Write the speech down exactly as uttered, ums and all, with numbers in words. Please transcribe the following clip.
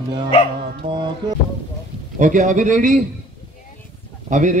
Okay, are we ready? Are we ready?